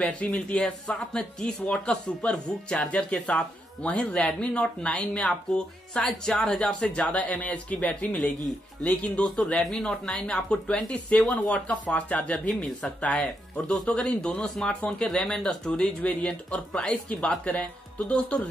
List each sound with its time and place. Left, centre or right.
0.0 s speech: centre